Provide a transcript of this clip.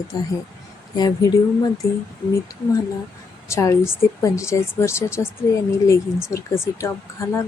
आहे. या व्हिडिओमध्ये मी तुम्हाला 40 ते 45 वर्षाच्या स्त्रियांनी लेगिन्सवर कसे टॉप घालावे.